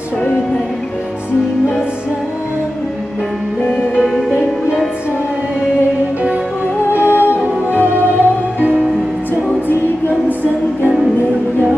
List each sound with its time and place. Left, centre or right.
7.0 s music: right